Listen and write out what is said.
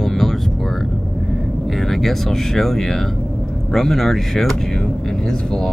Millersport, and I guess I'll show you. Roman already showed you in his vlog.